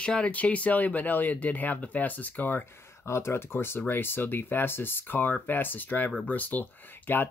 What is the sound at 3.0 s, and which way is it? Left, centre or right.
Speech, left.